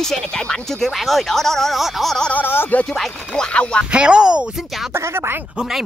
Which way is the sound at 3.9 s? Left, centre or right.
Centre.